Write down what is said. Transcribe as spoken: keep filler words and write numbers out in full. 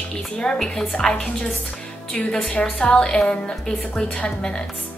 Easier because I can just do this hairstyle in basically ten minutes.